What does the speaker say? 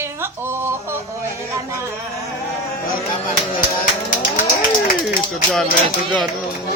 โอ้ยละนา สุดยอดเลยสุดยอด.